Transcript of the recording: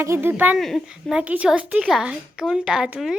নাকি দীপান নাকি স্বস্তিকা, কোনটা তুমি?